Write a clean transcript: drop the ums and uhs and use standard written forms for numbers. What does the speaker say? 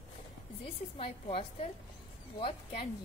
This is my poster. What can